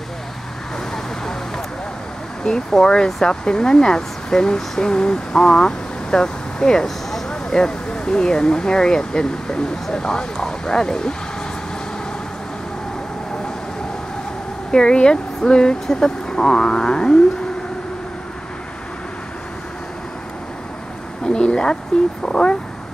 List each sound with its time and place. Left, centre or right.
2.4 s speech: centre
14.7 s speech: left
21.2 s a sound: left
22.2 s speech: left